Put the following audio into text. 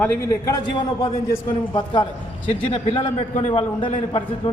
మళ్ళీ వీళ్ళు ఎక్కడ జీవనోపాధి చేసుకొని బతకాలి? చిన్న చిన్న పిల్లలను పెట్టుకొని వాళ్ళు ఉండలేని పరిస్థితులు.